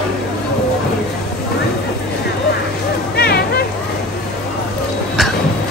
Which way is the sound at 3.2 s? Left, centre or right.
Left.